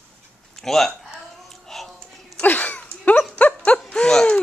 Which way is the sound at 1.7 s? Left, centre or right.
Centre.